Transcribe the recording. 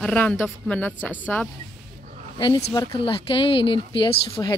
الراندا فوق منها التعصاب، يعني تبارك الله كاينين pièces. شوفوا.